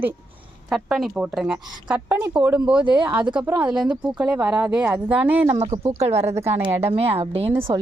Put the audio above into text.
Cut பண்ணி போட்டுருங்க. Cut பண்ணி போடும்போது அதுக்கப்புறம் அதுலேருந்து பூக்களே வராதே, அதுதானே நமக்கு பூக்கள் வர்றதுக்கான இடமே அப்படின்னு.